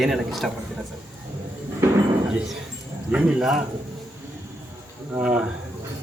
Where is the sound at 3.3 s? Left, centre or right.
Centre.